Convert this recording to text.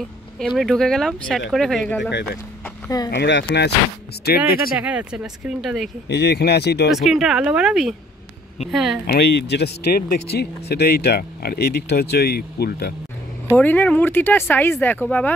এমনি ঢুকে গেলাম, সেট করে হয়ে গেল। হ্যাঁ, আমরা এখানে আছি, স্ট্রেট দেখছি, দেখা যাচ্ছে না, স্ক্রিনটা দেখি। এই যে এখানে আছি, স্ক্রিনটার আলো বাড়াবি? হ্যাঁ, আমরা এই যেটা স্ট্রেট দেখছি সেটা এইটা, আর এই দিকটা হচ্ছে ওই পুলটা। হরিণের মূর্তিটার সাইজ দেখো বাবা।